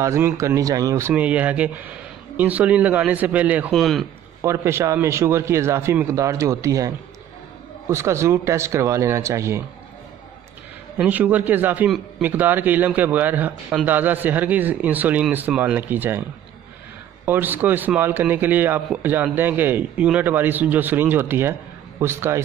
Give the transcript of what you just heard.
लाजमी करनी चाहिए। उसमें यह है कि इंसुलिन लगाने से पहले खून और पेशाब में शुगर की इज़ाफ़ी मिक़दार जो होती है उसका ज़रूर टेस्ट करवा लेना चाहिए। यानी शुगर की इज़ाफ़ी मिक़दार के इल्म के बगैर अंदाज़ा से हरगिज़ इंसुलिन इस्तेमाल न की जाए। और इसको इस्तेमाल करने के लिए आप जानते हैं कि यूनिट वाली जो सिरिंज होती है उसका।